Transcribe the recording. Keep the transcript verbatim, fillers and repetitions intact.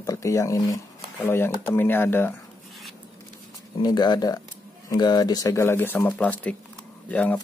Seperti yang ini. Kalau yang hitam ini ada, ini enggak ada, enggak disegel lagi sama plastik. Dianggap.